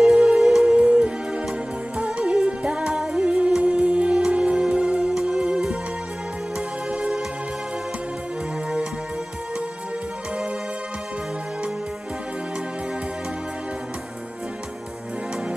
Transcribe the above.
会いたい。